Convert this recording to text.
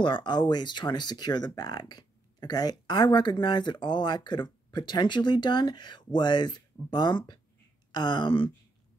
Are always trying to secure the bag. Okay. I recognize that all I could have potentially done was bump.